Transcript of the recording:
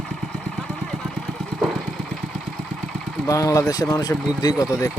বাংলাদেশের মানুষের বুদ্ধি কত দেখুন।